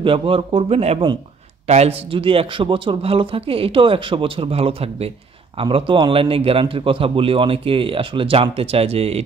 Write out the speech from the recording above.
ব্যবহার করবেন এবং টাইলস যদি 100 বছর ভালো থাকে, এটাও 100 বছর ভালো থাকবে। আমরা তো অনলাইনে গ্যারান্টির কথা বলি, অনেকে আসলে জানতে চায় যে।